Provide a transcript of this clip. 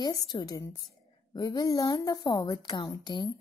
Dear students, we will learn the forward counting.